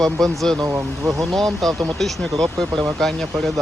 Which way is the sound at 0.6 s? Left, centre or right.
Right.